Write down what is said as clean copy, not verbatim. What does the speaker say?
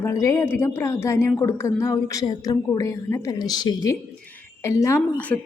വളരെയധികം പ്രാധാന്യം കൊടുക്കുന്ന ഒരു ക്ഷേത്രം കൂടെയാണ് പെരളശ്ശേരി. എല്ലാ മാസ.